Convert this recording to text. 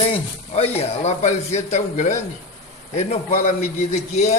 Hein? Olha, ela parecia tão grande. Ele não fala a medida que é.